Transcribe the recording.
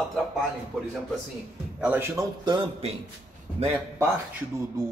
Atrapalhem, por exemplo, assim, elas não tampem, né, parte do